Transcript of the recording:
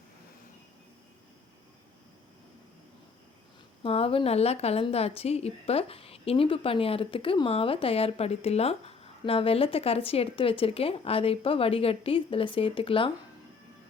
மாவு நல்லா கலந்தாச்சு. இப்போ இனிப்பு பணியாரத்துக்கு மாவை தயார்படுத்திடலாம். நான் வெல்லத்தை கரைச்சி எடுத்து வச்சுருக்கேன். அதை இப்போ வடிகட்டி இதில் சேர்த்துக்கலாம்.